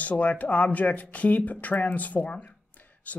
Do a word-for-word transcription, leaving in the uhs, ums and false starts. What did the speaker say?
Select Object, Keep Transform. So